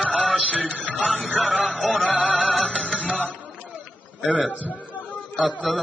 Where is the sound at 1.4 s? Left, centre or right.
Right.